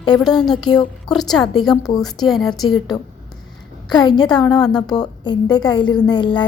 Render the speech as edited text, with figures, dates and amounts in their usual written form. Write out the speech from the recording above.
എവിടെ നിന്നൊക്കെയോ കുറച്ചധികം positive energy കിട്ടും. കഴിഞ്ഞ തവണ വന്നപ്പോൾ എന്റെ കയ്യിലിരുന്ന എല്ലാ